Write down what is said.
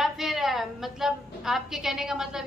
या फिर मतलब आपके कहने का मतलब।